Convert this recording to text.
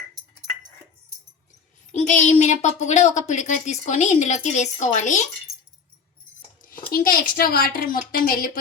ఇంకా ఈ మినపప్పు కూడా ఒక పిడికలు తీసుకొని ఇందులోకి వేసుకోవాలి. ఇంకా ఎక్స్ట్రా వాటర్ మొత్తం వెళ్ళిపోయి.